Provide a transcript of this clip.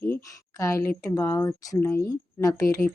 కాయలు అయితే బాగా వచ్చున్నాయి. నా పేరు.